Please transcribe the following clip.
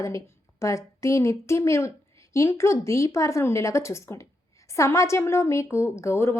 ప్రతి నిత్యం మీరు ఇంట్లో దీపారాధన ఉండేలాగా చూసుకోండి. సమాజంలో మీకు గౌరవం.